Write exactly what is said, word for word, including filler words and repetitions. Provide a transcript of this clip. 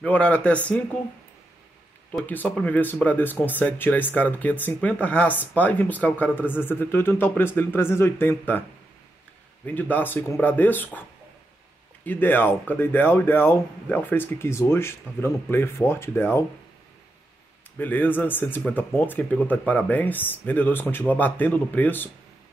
Meu horário até cinco. Tô aqui só para me ver se o Bradesco consegue tirar esse cara do quinhentos e cinquenta, raspar e vir buscar o cara trezentos e setenta e oito, onde tá o preço dele em trezentos e oitenta. Vendidaço aí com o Bradesco. Ideal. Cadê Ideal? Ideal. Ideal fez o que quis hoje. Tá virando um player forte, Ideal. Beleza, cento e cinquenta pontos. Quem pegou tá de parabéns. Vendedores continuam batendo no preço.